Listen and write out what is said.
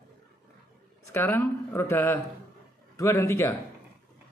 Sekarang roda 2 dan 3.